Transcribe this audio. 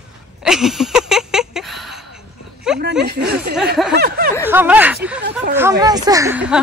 Хамраа. Хамраас.